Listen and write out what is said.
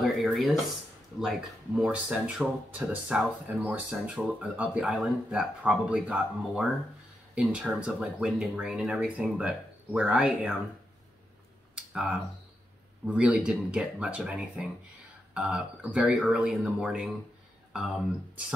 Areas like more central to the south and more central of the island that probably got more in terms of like wind and rain and everything, but where I am, really didn't get much of anything. Very early in the morning,